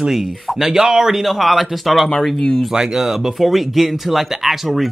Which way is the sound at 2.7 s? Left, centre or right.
Centre.